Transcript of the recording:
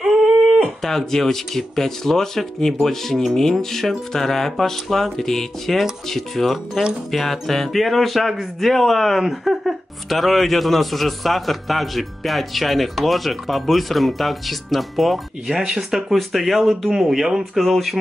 Так, девочки, 5 ложек, ни больше, ни меньше. Вторая пошла, третья, четвертая, пятая. Первый шаг сделан! Второй идет у нас уже сахар, также 5 чайных ложек. По-быстрому, так, чисто на по. Я сейчас такой стоял и думал, я вам сказал еще.